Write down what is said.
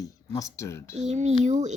Mustard. MU.